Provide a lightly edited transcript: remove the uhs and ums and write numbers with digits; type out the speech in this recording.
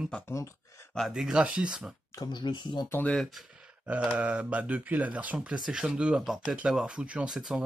Par contre, des graphismes, comme je le sous-entendais, depuis la version PlayStation 2, à part peut-être l'avoir foutu en 720.